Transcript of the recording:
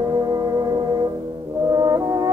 (no speech)